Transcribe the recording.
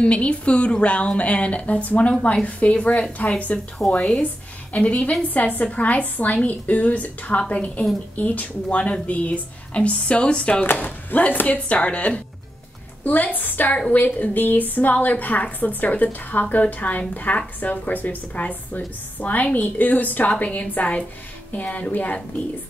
Mini Food Realm, and that's one of my favorite types of toys. And it even says surprise slimy ooze topping in each one of these. I'm so stoked. Let's get started. Let's start with the smaller packs. Let's start with the Taco Time pack. So of course we have surprise slimy ooze topping inside, and we have these